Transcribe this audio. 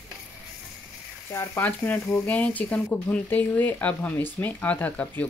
4-5 minute हो गए हैं चिकन को भूनते हुए। अब हम इसमें आधा कप।